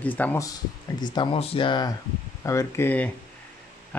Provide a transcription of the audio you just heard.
Aquí estamos ya a ver qué.